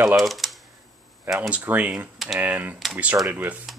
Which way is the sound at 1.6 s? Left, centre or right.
Right.